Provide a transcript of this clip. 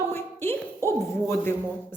І обводимо.